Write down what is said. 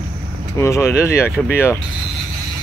Who knows what it is yet? It could be a